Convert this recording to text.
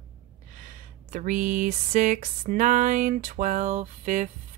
3, 6, 9, 12, 15.